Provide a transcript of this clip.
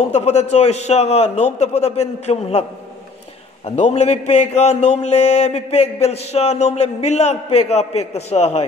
Nuom taphawt a chawisang a, nuom taphawt a ben tlum hlak. A nuom le mi pek a, nuom le mi pek belsa, nuom le mi lak pek a, pek ta sa hai.